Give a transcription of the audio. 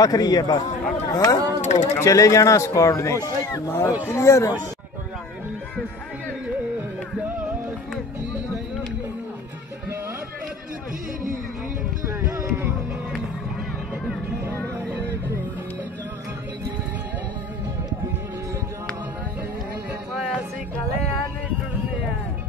آخری ہے بس۔ ہاں؟ اوہ چلے جانا سکواڈ نے۔ کلیئر ہے۔ اسیں کھلے آ، نہیں ٹرنے آ۔